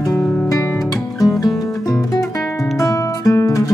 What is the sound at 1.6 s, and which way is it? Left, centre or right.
Music, left.